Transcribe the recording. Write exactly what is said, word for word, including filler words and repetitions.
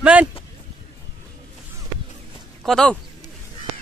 Man. कता हौ?